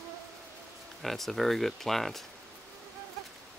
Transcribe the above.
And it's a very good plant.